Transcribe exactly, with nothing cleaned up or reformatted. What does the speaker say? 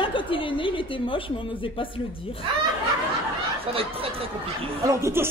Quand il est né, il était moche, mais on n'osait pas se le dire. Ça va être très très compliqué. Alors de deux.